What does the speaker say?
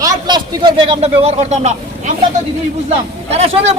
আর প্লাস্টিকের ব্যাগ আমরা ব্যবহার করতাম না। আমরা তো জিনিস বুঝলাম, তারা সবে।